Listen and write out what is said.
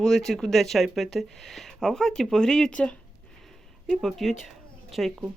Вулиці куди чай пити. А в хаті погріються і поп'ють чайку.